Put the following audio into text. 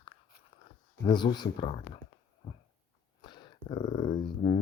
Не зовсім правильно.